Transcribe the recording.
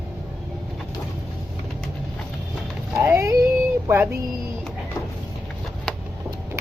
Ay, padi.